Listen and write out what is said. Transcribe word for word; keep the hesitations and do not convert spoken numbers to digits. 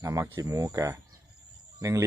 น้ำหมักขี้หมูกะ หนึ่ง